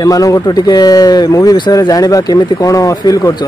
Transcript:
ଏମାନଙ୍କଠୁ ଟିକେ ମୁଭି ବିଷୟରେ ଜାଣିବା, କେମିତି କ'ଣ ଫିଲ୍ କରୁଛନ୍ତି।